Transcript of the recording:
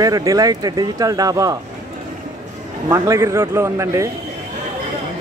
పేరు delight digital డాబా, మంగళగిరి రోడ్లో ఉందండి.